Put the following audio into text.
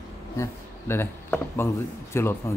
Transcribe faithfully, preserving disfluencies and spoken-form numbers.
Nhé. Đây này, băng chưa lột băng.